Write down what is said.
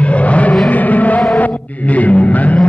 Để.